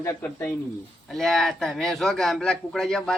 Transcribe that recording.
મજાક કરતા નહીં. અલ્યા, તમે શું કે આમ પેલા કુકડા જેવા.